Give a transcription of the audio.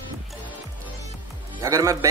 अगर मैं